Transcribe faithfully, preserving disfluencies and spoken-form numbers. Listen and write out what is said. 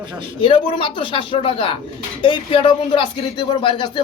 এটা পুরো মাত্র সাতশো টাকা। এই পেয়ারটাও বন্ধুরা আজকে নিতে পারো বাইরের কাছ থেকে।